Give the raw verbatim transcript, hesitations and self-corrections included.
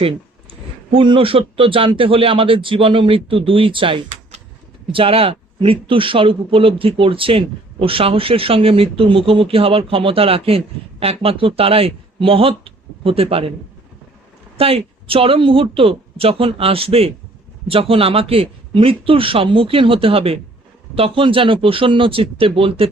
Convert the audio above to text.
পূর্ণ সত্য জানতে হলে আমাদের জীবন ও মৃত্যু দুই চাই। যারা মৃত্যুর স্বরূপ উপলব্ধি করছেন ও সাহসের সঙ্গে মৃত্যুর মুখোমুখি হওয়ার ক্ষমতা রাখেন, একমাত্র তারাই মহৎ হতে পারেন। তাই চরম মুহূর্ত যখন আসবে, যখন আমাকে মৃত্যুর সম্মুখীন হতে হবে, তখন যেন প্রসন্ন চিত্তে বলতে।